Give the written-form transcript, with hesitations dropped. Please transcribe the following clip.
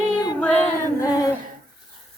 Мене.